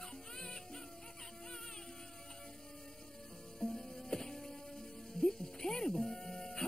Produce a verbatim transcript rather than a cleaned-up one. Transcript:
This is terrible.